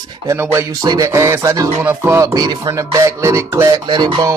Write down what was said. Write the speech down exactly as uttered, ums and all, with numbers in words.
And the way you say the ass, I just wanna fuck. Beat it from the back, let it clap, let it boom.